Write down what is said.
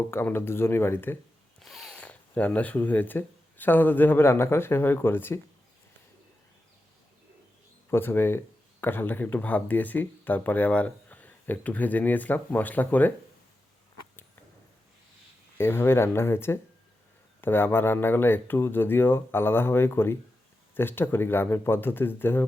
আমরা দুজনই বাড়িতে। রান্না শুরু হয়েছে। সাধারণত যেভাবে রান্না করে সেভাবেই করেছি। প্রথমে কাঁঠালটাকে একটু ভাপ দিয়েছি, তারপরে আবার একটু ভেজে নিয়েছিলাম মশলা করে। এভাবেই রান্না হয়েছে। তবে আমার রান্নাগুলো একটু যদিও আলাদাভাবেই করি, চেষ্টা করি গ্রামের পদ্ধতি যেভাবে।